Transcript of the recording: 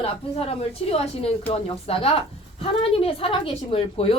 아픈 사람을 치료하시는 그런 역사가 하나님의 살아계심을 보여.